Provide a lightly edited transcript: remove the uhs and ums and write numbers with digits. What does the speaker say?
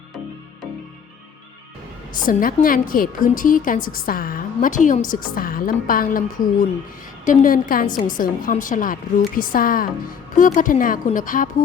สำนักงานเขตพื้นที่การศึกษา มัธยมศึกษาลำปางลำพูนดำเนินการส่งเสริมความฉลาดรู้พิซซ่า เพื่อพัฒนาคุณภาพผู้